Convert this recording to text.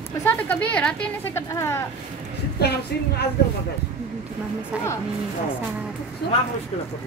Besar kabir, artinya saya 56 أصغر ما Ini di Mahmud Said nih, pasar. ما مشكلة.